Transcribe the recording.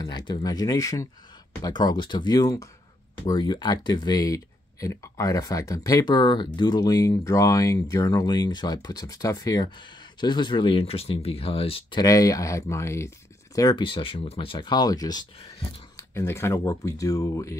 Active Imagination by Carl Gustav Jung, where you activate an artifact on paper, doodling, drawing, journaling. So I put some stuff here. So this was really interesting because today I had my therapy session with my psychologist, and the kind of work we do